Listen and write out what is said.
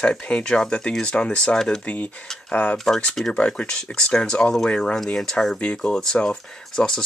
Type paint job that they used on the side of the BARC speeder bike, which extends all the way around the entire vehicle itself. There's also